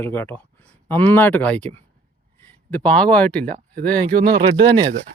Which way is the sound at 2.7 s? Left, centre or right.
Centre.